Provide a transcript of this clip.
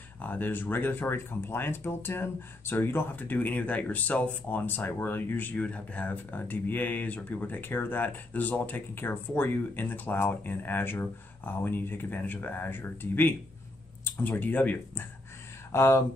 There's regulatory compliance built in, so you don't have to do any of that yourself on site, where usually you would have to have DBAs or people take care of that. This is all taken care of for you in the cloud in Azure when you take advantage of AzureDB. I'm sorry, DW.